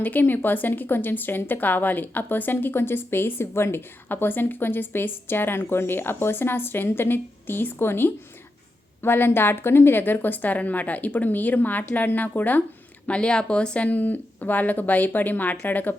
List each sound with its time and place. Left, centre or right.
0.0 s a woman's voice: left